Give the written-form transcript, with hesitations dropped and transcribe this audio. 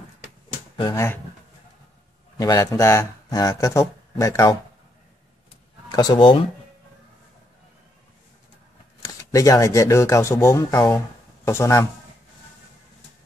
Phương ha. Như vậy là chúng ta kết thúc ba câu. Câu số 4. Lý do là đưa câu số 4 câu số 5.